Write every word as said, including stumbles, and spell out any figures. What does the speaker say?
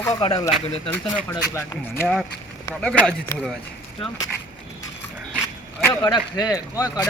કોઈ કડક લાગે ને તને શેનો કડક લાગે? મને આ કડક રાજી થોડો આજે. ચમ? કયો કડક છે? કોઈ કડક.